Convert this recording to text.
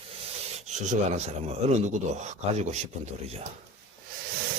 수석하는 사람은 어느 누구도 가지고 싶은 돌이죠.